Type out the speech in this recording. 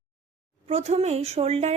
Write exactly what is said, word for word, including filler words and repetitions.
প্রথমেই শোল্ডার।